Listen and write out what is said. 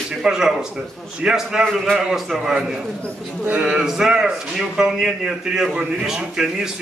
Пожалуйста, я ставлю на голосование за невыполнение требований рішень комиссии.